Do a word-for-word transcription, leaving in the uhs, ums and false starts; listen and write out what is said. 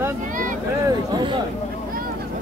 Hey,